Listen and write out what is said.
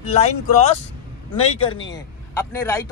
Line cross नहीं करनी है। अपने राइट।